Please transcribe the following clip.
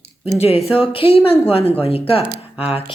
문제에서 K만 구하는 거니까.